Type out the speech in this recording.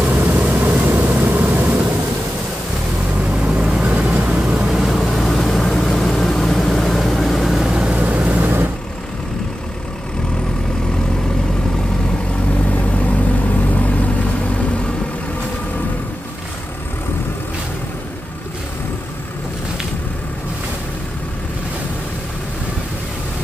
(no speech)